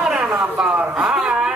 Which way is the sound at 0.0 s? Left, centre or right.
Centre.